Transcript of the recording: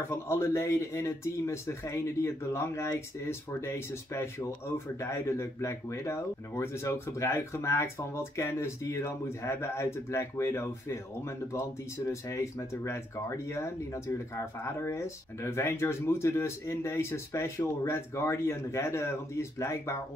Van alle leden in het team is degene die het belangrijkste is voor deze special overduidelijk Black Widow. En er wordt dus ook gebruik gemaakt van wat kennis die je dan moet hebben uit de Black Widow film. En de band die ze dus heeft met de Red Guardian, die natuurlijk haar vader is. En de Avengers moeten dus in deze special Red Guardian redden, want die is blijkbaar